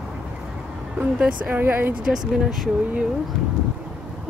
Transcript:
In this area, I'm just gonna show you.